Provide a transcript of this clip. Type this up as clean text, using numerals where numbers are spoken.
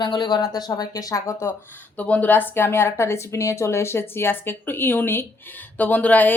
Bengali গণাতে সবাইকে স্বাগত। তো বন্ধুরা, আজকে আমি আর একটা রেসিপি নিয়ে চলে এসেছি, আজকে একটু ইউনিক। তো বন্ধুরা,